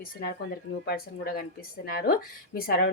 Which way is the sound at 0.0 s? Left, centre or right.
Left.